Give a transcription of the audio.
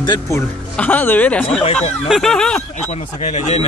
Deadpool. Ah, de veras. No, ahí cuando se cae la llena.